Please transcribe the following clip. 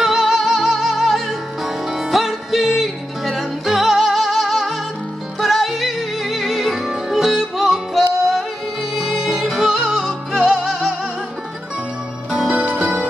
Fartinho de ter andado por aí, de boca em boca.